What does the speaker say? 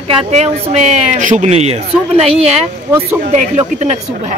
कहते हैं उसमें शुभ नहीं है, शुभ नहीं है। वो शुभ देख लो कितना शुभ है।